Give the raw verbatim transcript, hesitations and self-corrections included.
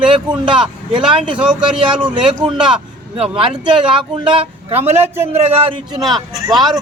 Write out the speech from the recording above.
లేకుండా, ఎలాంటి సౌకర్యాలు లేకుండా, అంతే కాకుండా కమలేష్ చంద్ర గారు ఇచ్చిన వారు.